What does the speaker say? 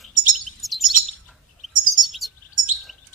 (no speech)